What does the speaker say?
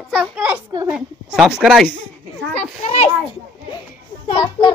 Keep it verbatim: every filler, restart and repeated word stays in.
Subscribe করবেন। Subscribe. Subscribe.